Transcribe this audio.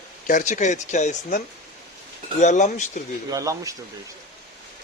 Gerçek hayat hikayesinden uyarlanmıştır diyor. Uyarlanmıştır diyor işte.